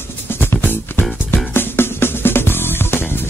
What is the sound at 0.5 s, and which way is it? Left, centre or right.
Music, left.